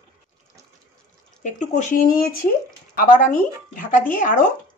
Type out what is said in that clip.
একটু কষিয়ে নিয়েছি। আবার আমি ঢাকা দিয়ে আরও